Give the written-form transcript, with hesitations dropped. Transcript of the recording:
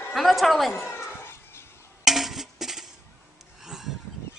हमरो छोड़बै।